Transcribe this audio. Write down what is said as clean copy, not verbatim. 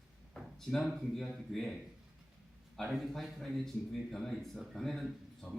지난 분기와 비교해 R&D 파이프라인의 진도의 변화에 있어 변화된 점은.